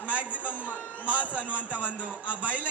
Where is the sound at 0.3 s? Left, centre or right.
Right.